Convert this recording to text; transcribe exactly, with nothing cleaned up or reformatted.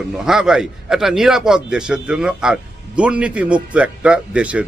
হ্যাঁ ভাই, একটা নিরাপদ দেশের জন্য আর দুর্নীতিমুক্ত একটা দেশের।